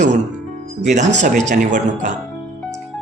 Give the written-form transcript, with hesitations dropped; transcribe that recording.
विधानसभेच्या निवडणुका.